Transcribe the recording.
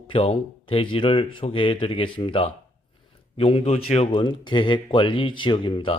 평 대지를 소개해 드리겠습니다. 용도 지역은 계획관리 지역입니다.